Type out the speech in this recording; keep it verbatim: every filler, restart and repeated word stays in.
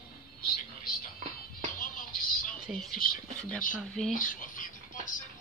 Não sei se, se dá pra ver.